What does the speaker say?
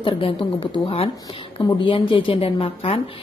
tergantung kebutuhan. Kemudian jajan dan makan.